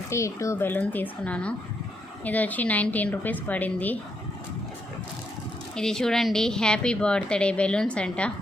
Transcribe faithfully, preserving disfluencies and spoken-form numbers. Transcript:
Two balloon తీసుకున్నాను. ఇది వచ్చి నైన్టీన్ రూపీస్ పడింది. ఇది చూడండి, happy birthday balloons అంట.